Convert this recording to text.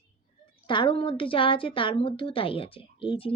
তারও মধ্যে যা আছে তার মধ্যেও তাই আছে। এই জিনিস।